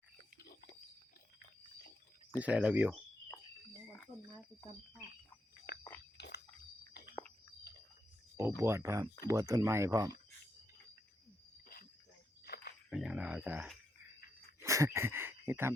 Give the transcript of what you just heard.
นี่ใส่ละวิว ต้นไม้ประจำชาติ โอ้ บวชพร้อม บวชต้นไม้พร้อม เป็นหยังล่ะอาจารย์ ที่ทำ